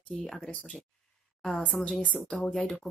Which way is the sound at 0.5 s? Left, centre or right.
Left.